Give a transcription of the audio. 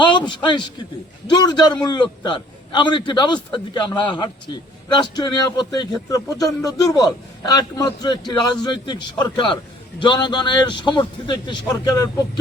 Mob সংস্কৃতি, জোর যার মূল্য তার, এমন একটি ব্যবস্থার দিকে আমরা হাঁটছি। রাষ্ট্রীয় নিরাপত্তা এই ক্ষেত্রে প্রচন্ড দুর্বল। একমাত্র একটি রাজনৈতিক সরকার, জনগণের সমর্থিত একটি সরকারের পক্ষে।